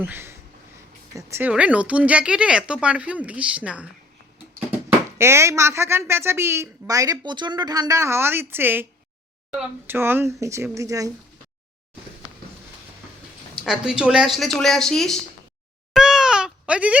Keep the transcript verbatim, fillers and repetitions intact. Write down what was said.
আচ্ছা, ওরে নতুন জ্যাকেটে এত পারফিউম this না। এই মাথা কান পেঁচাবি, বাইরে প্রচন্ড ঠান্ডার হাওয়া দিচ্ছে। চল নিচে অব্দি যাই। আর তুই চলে আসলে চলে আসিস। ওই দিদি।